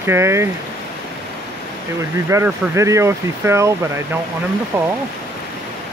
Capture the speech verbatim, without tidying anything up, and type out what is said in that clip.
Okay. It would be better for video if he fell, but I don't want him to fall.